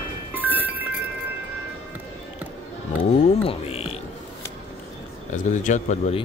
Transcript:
More money. Let's go to the jackpot, buddy.